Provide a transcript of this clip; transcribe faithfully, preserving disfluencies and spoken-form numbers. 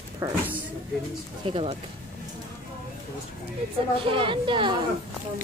Purse. Take a look. It's a panda.